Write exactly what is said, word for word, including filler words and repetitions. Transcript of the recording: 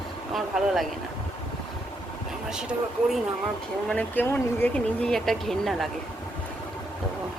আমার ভালো লাগে না, আমরা সেটা করি না। আমার মানে কেমন নিজেকে নিজেই একটা ঘেন্না লাগে। তো।